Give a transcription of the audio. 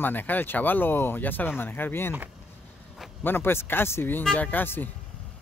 Manejar el chavalo, ya sabe manejar bien. Bueno, pues casi bien, ya casi.